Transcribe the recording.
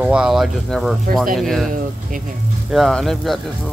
A while. I just never swung First time in here. you came here. Yeah, and they've got this little.